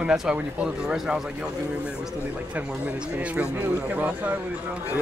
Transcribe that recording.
And that's why when you pulled up to the restaurant, I was like, yo, give me a minute. We still need like 10 more minutes to finish filming. What up, bro?